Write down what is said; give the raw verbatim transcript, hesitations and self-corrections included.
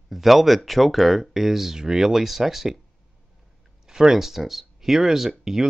Velvet choker is really sexy. For instance, here is